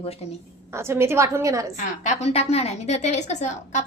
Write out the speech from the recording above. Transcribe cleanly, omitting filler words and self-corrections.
गोष्ट मी. अच्छा, मेथी वाटून घेणार आहेस? हा, कापून टाकणार नाही मी. दर वेळेस कसं कापून.